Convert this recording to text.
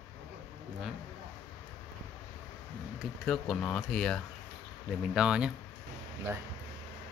Đấy. Kích thước của nó thì để mình đo nhé. Đây.